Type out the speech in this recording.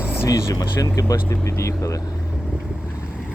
Свіжі машинки, бачите, під'їхали.